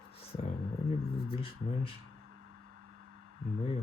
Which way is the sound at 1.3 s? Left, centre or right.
Left.